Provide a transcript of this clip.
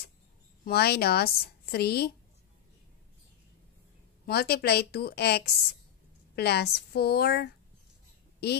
Minus 3 multiply 2x plus 4.